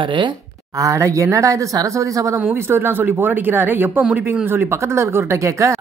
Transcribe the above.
அட என்னடா இது சரஸ்வதி சபதம் மூவி ஸ்டோரிலாம் சொல்லி போரடிக்கிறாரு, எப்போ முடிப்பீங்கன்னு சொல்லி பக்கத்துல இருக்கிறவர்கிட்ட கேட்க.